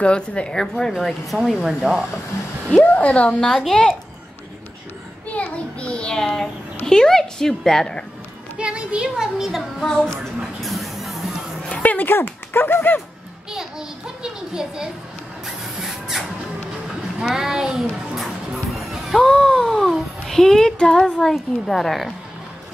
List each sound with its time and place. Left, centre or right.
0.0 s a woman's voice: centre
2.8 s a woman's voice: left
3.3 s a woman's voice: centre
5.3 s a child's voice: left
8.5 s speech: centre
9.8 s a woman's voice: centre
10.4 s a sound: centre
11.7 s dog: left
12.2 s speech: left
13.5 s a sound: centre
17.2 s music: centre
21.6 s speech: centre